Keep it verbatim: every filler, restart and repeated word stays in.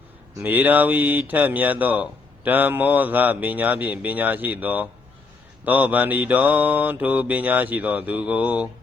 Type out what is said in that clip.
မေဓာဝီထက်မြက်သောဓမ္မောသပညာဖြင့်ပညာရှိသောသောပန္တိတောထိုပညာရှိသောသူကို။